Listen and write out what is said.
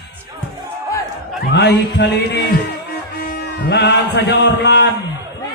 Baik kali ini pelan saja Orlan.